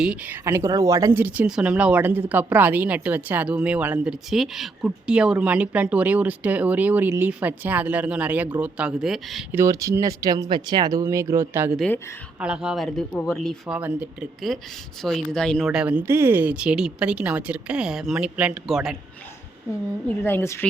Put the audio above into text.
அன்றைக்கி ஒரு நாள் உடஞ்சிருச்சுன்னு சொன்னோம்ல, உடஞ்சதுக்கப்புறம் அதையும் நட்டு வச்சேன், அதுவுமே வளர்ந்துருச்சு. குட்டியாக ஒரு மணி பிளான்ட் ஒரே ஒரு லீஃப் வச்சேன், அதுலேருந்தும் நிறையா க்ரோத் ஆகுது. இது ஒரு சின்ன ஸ்டெம் வச்சேன், அதுவுமே க்ரோத் ஆகுது, அழகாக வருது, ஒவ்வொரு லீஃபாக வந்துட்டுருக்கு. ஸோ இதுதான் என்னோடய வந்து செடி இப்போதைக்கு நான் வச்சுருக்க money plant garden. இதுதான் எங்கள் ஸ்ட்ரீட்.